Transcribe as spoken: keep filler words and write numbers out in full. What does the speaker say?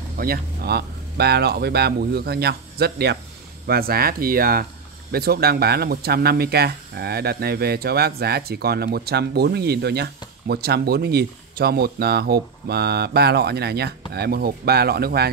Có nhá. Đó, ba lọ với ba mùi hương khác nhau, rất đẹp. Và giá thì à, bên shop đang bán là một trăm năm mươi k. Đấy, đợt này về cho bác giá chỉ còn là một trăm bốn mươi nghìn thôi nhá. một trăm bốn mươi nghìn cho một uh, hộp uh, ba lọ như này nhá. Đấy, một hộp ba lọ nước hoa.